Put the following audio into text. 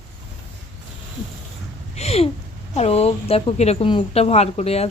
আর ও দেখো কীরকম মুখটা ভার করে।